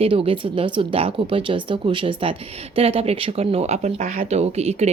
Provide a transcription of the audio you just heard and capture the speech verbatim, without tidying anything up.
ते दोघे सुद्धा सुद्धा खूपच जास्त खुश असतात. तर आता प्रेक्षकांनो, आपण पाहतो की इकडे.